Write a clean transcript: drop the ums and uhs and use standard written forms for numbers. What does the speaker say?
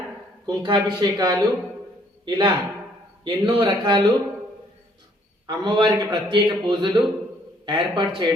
కుంకాభిషేకాలు, ఇలా ఎన్నో రకాలు అమ్మవారికి ప్రత్యేక పూజలు ఏర్పాటు చేయడం.